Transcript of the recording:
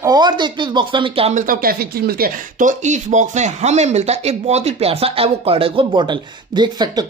और देखते हैं इस बॉक्स में हमें क्या मिलता है और कैसी चीज मिलती है। तो इस बॉक्स में हमें मिलता है एक बहुत ही प्यारा सा एवोकाडो को बोतल, देख सकते हो।